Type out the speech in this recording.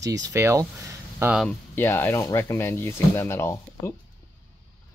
Fail. Yeah, I don't recommend using them at all. Oop.